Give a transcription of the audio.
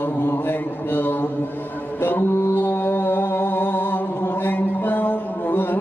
أكبر. الله أكبر.